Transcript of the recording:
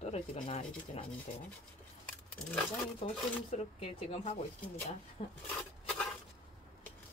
떨어지거나 이러진 않는데요. 굉장히 조심스럽게 지금 하고 있습니다.